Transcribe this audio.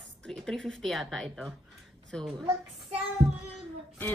350 yata ito. So, Looks so.